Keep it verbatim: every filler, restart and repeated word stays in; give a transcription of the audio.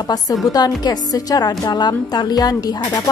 Sebutan kes secara dalam talian di hadapan.